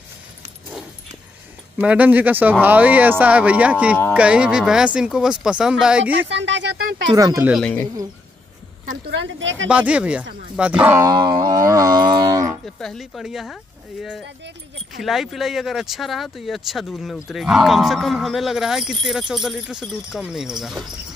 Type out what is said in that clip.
Madam जी का स्वभाव ही ऐसा है भैया कि कहीं भी भैंस इनको बस पसंद आएगी, पसंद आ जाता है, तुरंत ले लेंगे। हम तुरंत देकर बांधिए भैया, बांधिए। ये पहली पड़िया है, ये खिलाई पिलाई अगर अच्छा रहा तो ये अच्छा दूध में उतरेगी। कम से कम हमें लग रहा है कि 13-14 लीटर से दूध कम नहीं होगा।